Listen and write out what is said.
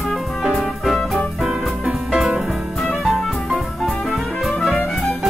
(no speech)